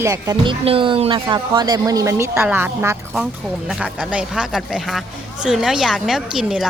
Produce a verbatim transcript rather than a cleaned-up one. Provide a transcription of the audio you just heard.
แหลกกันนิดนึงนะคะเพราะได้มื้อนี้มันมีตลาดนัดคลองถมนะคะ ก็ได้พากันไปหาซื้อแนวอยากแนวกินนี่ล่ะ.